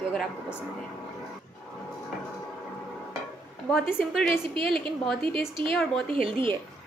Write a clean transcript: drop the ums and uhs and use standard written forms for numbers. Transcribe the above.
हो अगर आपको पसंद है। बहुत ही सिंपल रेसिपी है, लेकिन बहुत ही टेस्टी है और बहुत ही हेल्दी है।